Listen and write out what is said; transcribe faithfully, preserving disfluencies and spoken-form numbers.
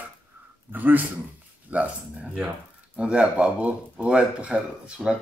Grüßen lassen. Ja. Ja. نو ده بابو باید بخیر صورت.